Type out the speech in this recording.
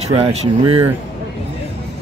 Traction rear.